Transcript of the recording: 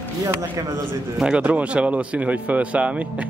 Mi az nekem ez az idő? Meg a drón se valószínű, hogy felszáll, mi?